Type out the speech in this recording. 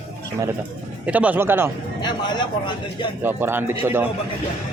So, meron to. Ito boss, magkano? Yan, mahal lang, 400 yan. So, 400 to daw.